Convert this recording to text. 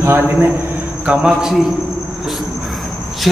ಹಾಲಿನ ಕಾಮಾಕ್ಷಿ.